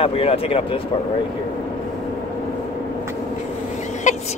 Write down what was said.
But you're not taking up this part right here.